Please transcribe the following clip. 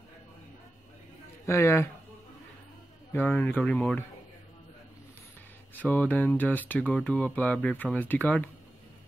Yeah, we are in recovery mode. So then just to go to apply update from SD card.